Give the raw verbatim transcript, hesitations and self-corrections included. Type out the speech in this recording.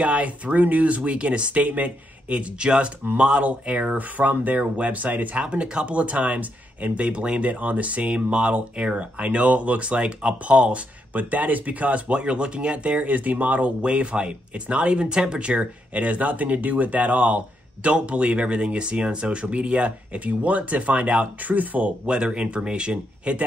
Through Newsweek in a statement. It's just model error from their website. It's happened a couple of times, and they blamed it on the same model error. I know it looks like a pulse, but that is because what you're looking at there is the model wave height. It's not even temperature. It has nothing to do with that all. Don't believe everything you see on social media. If you want to find out truthful weather information, hit that.